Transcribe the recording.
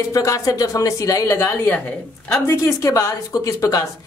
इस प्रकार से जब हमने सिलाई लगा लिया है, अब देखिए इसके बाद इसको किस प्रकार।